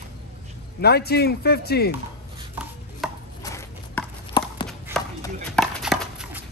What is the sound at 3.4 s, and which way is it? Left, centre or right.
Horse, centre.